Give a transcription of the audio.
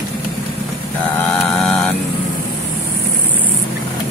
Dan.